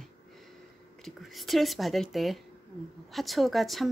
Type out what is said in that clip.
그리고 스트레스 받을 때 화초가 참.